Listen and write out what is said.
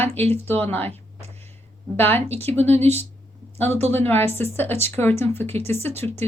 Elif Doğanay. Ben 2013 Anadolu Üniversitesi Açıköğretim Fakültesi Türk Dili.